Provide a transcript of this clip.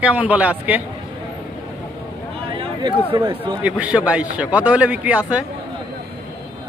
কেমন বলে আজকে? 2100 2200। 2100 2200। কত হলে বিক্রি আছে?